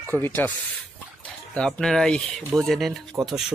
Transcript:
খুবই টাফ। তো আপনারাই বুঝে নেন কত।